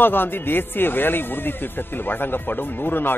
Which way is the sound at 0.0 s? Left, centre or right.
Left.